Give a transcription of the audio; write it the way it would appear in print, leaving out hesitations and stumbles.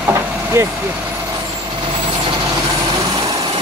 ये.